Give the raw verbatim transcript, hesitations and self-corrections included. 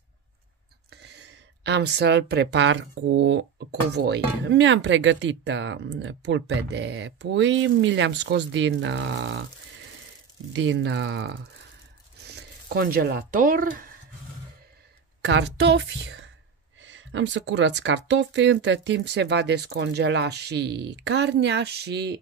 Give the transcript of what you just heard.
Am să-l prepar cu, cu voi. Mi-am pregătit uh, pulpe de pui, mi le-am scos din, uh, din uh, congelator, cartofi. Am să curăț cartofii, între timp se va descongela și carnea și